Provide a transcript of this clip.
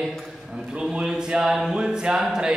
Întru mulți ani, mulți ani.